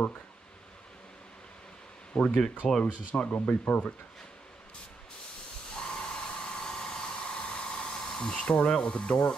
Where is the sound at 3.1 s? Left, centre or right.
Left.